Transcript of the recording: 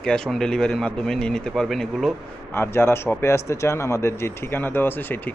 Cash on ডেলিভারির মাধ্যমে নিয়ে নিতে পারবেন এগুলো। আর যারা শপে আসতে চান, আমাদের যে ঠিকানা দেওয়া আছে সেই ঠিকানা।